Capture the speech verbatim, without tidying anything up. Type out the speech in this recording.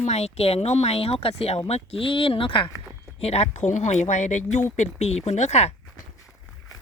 ไม้แกงหน่อไม้เฮาก็สิเอามากินเนาะค่ะเฮ็ดอัดผงหอยไว้ได้อยู่เป็นปีพุ่นเด้อค่ะ